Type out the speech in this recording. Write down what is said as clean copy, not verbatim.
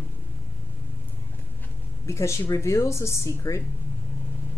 Because she reveals a secret.